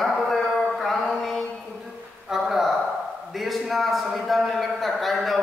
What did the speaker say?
ઘણા બધા એવા કાનૂની, આપણા દેશના સંવિધાનને લગતા કાયદાઓ.